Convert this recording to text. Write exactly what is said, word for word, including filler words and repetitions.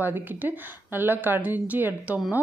வதக்கிட்டு நல்லா கடைஞ்சி எடுத்தோம்னா.